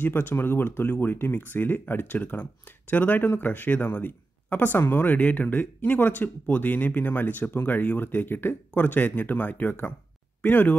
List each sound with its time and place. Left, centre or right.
0.0 s speech: left